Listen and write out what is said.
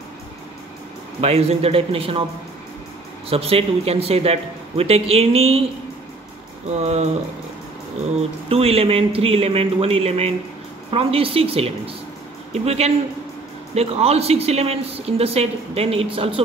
By using the definition of subset, we can say that we take any 2 element, 3 element, 1 element from these 6 elements. If we can take all 6 elements in the set, then it's also